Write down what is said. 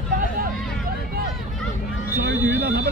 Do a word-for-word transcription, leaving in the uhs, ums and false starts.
最遠啊！